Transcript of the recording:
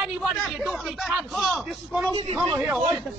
Any one of you don't be chancy. This is going out the camera here, right?